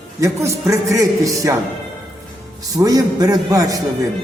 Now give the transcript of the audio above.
Якось прикритися своїм передбачливим.